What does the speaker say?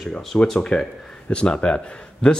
Ago, so it's okay. It's not bad. This